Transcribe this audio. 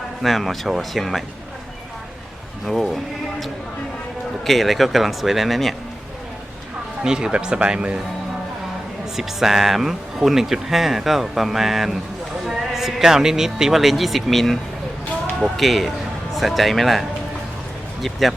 หน้ามชเชียงใหม่ โอ้ bokeh อะไรก็กำลังสวยแล้วนะเนี่ย นี่ถือแบบสบายมือ 13คูณ1.5 ก็ประมาณ 19 นิดๆตีว่าเลนส์20 มิล bokeh สะใจไหมล่ะ ยิบยับ